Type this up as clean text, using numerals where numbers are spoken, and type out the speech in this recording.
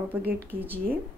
Propagate कीजिए।